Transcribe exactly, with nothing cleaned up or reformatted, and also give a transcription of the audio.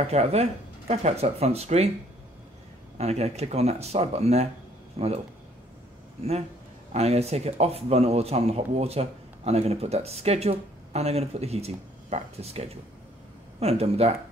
Back out of there, back out to that front screen, and I'm gonna click on that side button there, my little button there, and I'm gonna take it off run all the time on the hot water, and I'm gonna put that to schedule, and I'm gonna put the heating back to schedule. When I'm done with that,